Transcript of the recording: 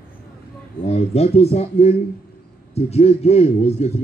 While that was happening, Tajay Gayle was getting